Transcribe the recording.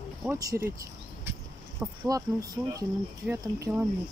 Очередь по платной услуге на 9-м километре.